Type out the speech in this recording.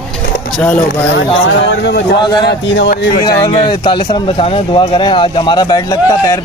चलो भाई। 4 ओवर में दुआ करें, 3 ओवर में बचाएंगे। 40 रन बचाना है, दुआ करें। आज हमारा बैट लगता पैर।